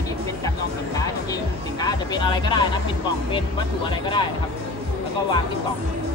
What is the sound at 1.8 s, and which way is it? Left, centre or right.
Speech, centre.